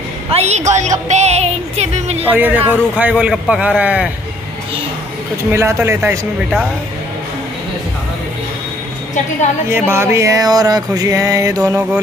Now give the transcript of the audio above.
और ये गोलगप्पे इनसे भी मिल। और ये देखो रूखा ही गोलगप्पा खा रहा है, कुछ मिला तो लेता है इसमें बेटा। ये भाभी हैं और खुशी हैं, ये दोनों।